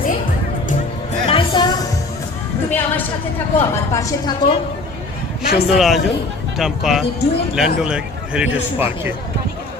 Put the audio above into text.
নাইসা, তুমি আমার সাথে থাকো, আমার পাশে থাকো। সুন্দর আয়োজন Tampa land lake heritage পার্কে।